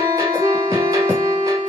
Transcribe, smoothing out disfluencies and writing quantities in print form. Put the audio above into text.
(no speech)